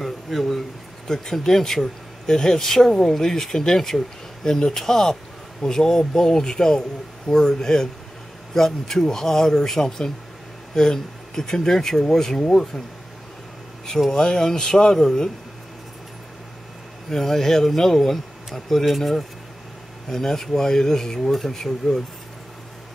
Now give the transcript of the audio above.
It was the condenser. It had several of these condensers, and the top was all bulged out where it had gotten too hot or something, and the condenser wasn't working. So I unsoldered it, and I had another one I put in there, and that's why this is working so good.